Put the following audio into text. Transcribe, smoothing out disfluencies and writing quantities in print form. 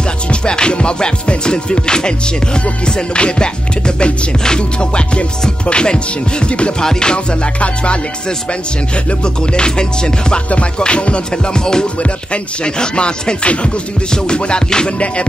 Got you trapped in my raps, fenced and feel the tension. Rookie send the way back to the benching. Due to whack MC prevention. Keep the party bouncing like hydraulic suspension. Lyrical intention. Rock the microphone until I'm old with a pension. My intention goes through the shows without leaving the